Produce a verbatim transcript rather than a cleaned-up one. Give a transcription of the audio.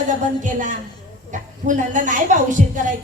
बंद केला. फुलांना नाही बा उशीर करायचा.